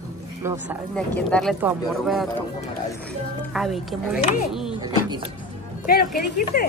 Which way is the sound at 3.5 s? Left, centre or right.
Centre.